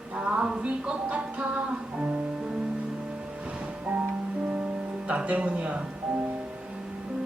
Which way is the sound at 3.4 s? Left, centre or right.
Right.